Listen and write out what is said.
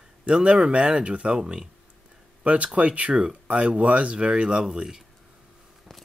They'll never manage without me. But it's quite true, I was very lovely.